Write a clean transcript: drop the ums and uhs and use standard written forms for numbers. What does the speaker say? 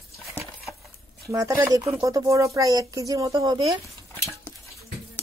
মাথাটা দেখুন কত বড়, প্রায় 1 কেজির মতো হবে।